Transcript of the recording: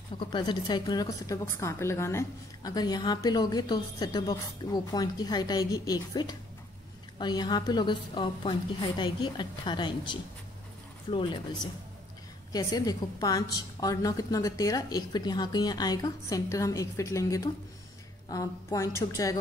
तो आपको पहले से डिसाइड करना है सेटअप बॉक्स कहाँ पे लगाना है। अगर यहाँ पे लोगे तो सेटअप बॉक्स वो पॉइंट की हाइट आएगी 1 फीट और यहाँ पे लोगे पॉइंट की हाइट आएगी 18 इंची फ्लोर लेवल से। कैसे देखो, 5 और 9 कितना होगा 13, 1 फीट यहाँ कहीं आएगा, सेंटर हम 1 फीट लेंगे तो पॉइंट छुप जाएगा।